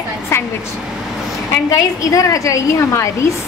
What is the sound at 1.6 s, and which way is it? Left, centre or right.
A woman's voice, left.